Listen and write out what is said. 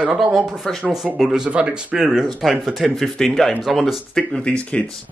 And I don't want professional footballers who've had experience playing for 10, 15 games. I want to stick with these kids.